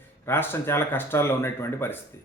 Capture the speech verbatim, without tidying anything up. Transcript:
రాష్ట్రం చాలా కష్టాల్లో ఉన్నటువంటి పరిస్థితి.